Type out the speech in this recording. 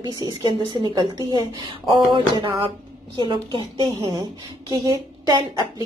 सी इसके अंदर से निकलती है। और जनाब ये लोग कहते हैं कि ये 10।